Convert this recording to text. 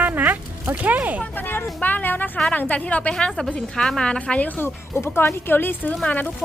านนะ โอเค ตอนนี้เราถึงบ้านแล้วนะคะ หลังจากที่เราไปห้างสรรพสินค้ามานะคะ นี่ก็คืออุปกรณ์ที่เกลลี่ซื้อมานะทุกคน